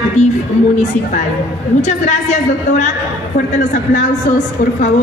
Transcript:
DIF municipal. Muchas gracias, doctora. Fuerte los aplausos, por favor.